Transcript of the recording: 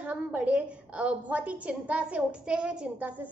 हम बड़े बहुत ही चिंता से उठते हैं, चिंता से।